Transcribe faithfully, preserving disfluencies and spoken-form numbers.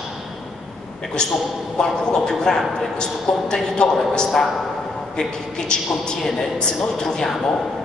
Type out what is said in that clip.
E questo qualcuno più grande, questo contenitore, questa, che, che, che ci contiene, se noi troviamo,